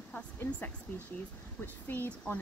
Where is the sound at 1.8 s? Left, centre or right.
Left.